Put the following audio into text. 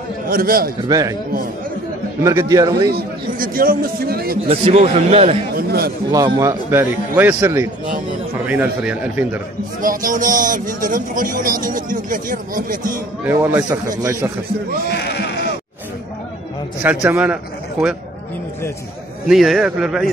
رباعي. رباعي. المرقد ديالهم ليش؟ المرقد ديالهم نسيبو. نسيبو المالح. المالح. اللهم بارك، الله يسر لك. 40000 ريال، 2000 درهم. عطاونا 2000 درهم، تقول عطينا 32 34. اي والله يسخر، الله يسخر. شحال الثمن خويا؟ 32. ثنيه ياك ولا 40؟